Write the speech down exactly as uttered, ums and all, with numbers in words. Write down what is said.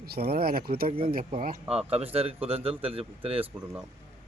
ఆయన కృతజ్ఞతలు చెప్పవా? ఆ, కమిషనర్కి కృతజ్ఞతలు తెలియ తెలియజేసుకుంటున్నాం.